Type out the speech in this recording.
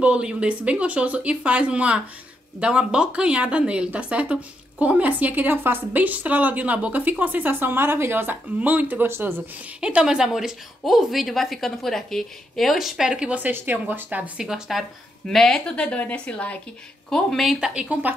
Bolinho desse bem gostoso e dá uma bocanhada nele, tá certo? Come assim aquele alface bem estraladinho na boca, fica uma sensação maravilhosa, muito gostoso. Então, meus amores, o vídeo vai ficando por aqui. Eu espero que vocês tenham gostado. Se gostaram, meta o dedão nesse like, comenta e compartilha.